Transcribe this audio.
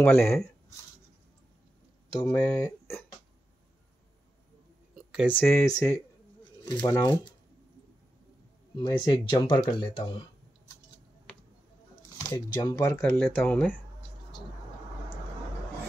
वाले हैं। तो मैं कैसे इसे बनाऊं, मैं इसे एक जंपर कर लेता हूं, एक जंपर कर लेता हूं मैं।